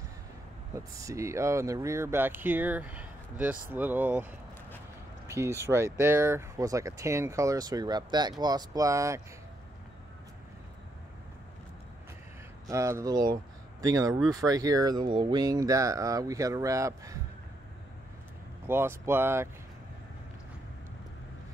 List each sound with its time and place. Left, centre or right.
0.7 s speech: centre
5.3 s speech: centre
12.6 s speech: centre
18.7 s speech: centre